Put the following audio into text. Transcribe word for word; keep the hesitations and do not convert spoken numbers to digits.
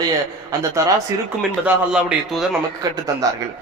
அந்த தராசு இருக்கும் என்பதாக அல்லாஹ்வுடைய தூதர் நமக்கு கற்றுத் தந்தார்கள்.